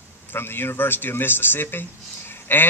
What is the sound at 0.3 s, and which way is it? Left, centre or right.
A man's voice, left.